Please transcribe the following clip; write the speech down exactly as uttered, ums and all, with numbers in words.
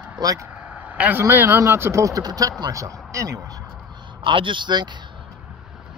Like, as a man, I'm not supposed to protect myself. Anyways, I just think